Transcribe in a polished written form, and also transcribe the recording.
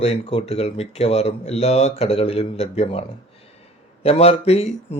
റെയിൻകോട്ടുകൾ മിക്കവാറും എല്ലാ കടകളിലും ലഭ്യമാണ്. MRP.